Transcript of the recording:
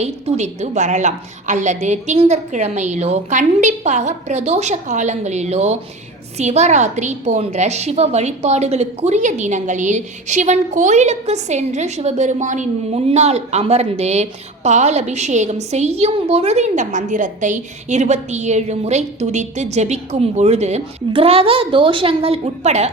துதித்து வரலாம். அல்லது திங்கட்கிழமையிலோ கண்டிப்பாக பிரதோஷ காலங்களிலோ சிவராத்திரி போன்ற சிவ வழிபாடுகளுக்குரிய தினங்களில் சிவன் கோயிலுக்கு சென்று சிவபெருமானின் முன்னால் அமர்ந்து பால் அபிஷேகம் செய்யும் பொழுது இந்த மந்திரத்தை 27 முறை துதித்து ஜபிக்கும் பொழுது கிரக தோஷங்கள் உட்பட.